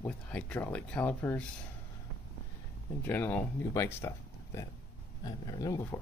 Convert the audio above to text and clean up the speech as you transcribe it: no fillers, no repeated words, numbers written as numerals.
With hydraulic calipers and general new bike stuff that I've never known before.